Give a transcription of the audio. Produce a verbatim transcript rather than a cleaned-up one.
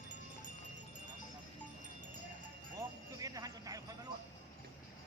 บอกคือเอ็นทหารจนใจคอยมาลวด.